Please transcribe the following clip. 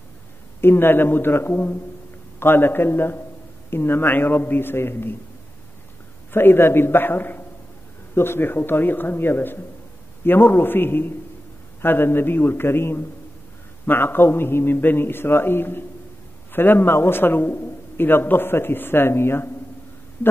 إنا لمدركون، قال كلا إن معي ربي سيهدين. فإذا بالبحر يصبح طريقا يبسا يمر فيه هذا النبي الكريم مع قومه من بني إسرائيل. فلما وصلوا إلى الضفة الثانية.